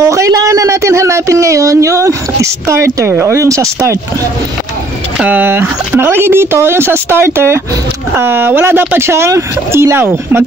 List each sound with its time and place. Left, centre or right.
0.0 s a sound: right
3.1 s speech: right
3.3 s speech: right
5.2 s speech: right
5.5 s speech: right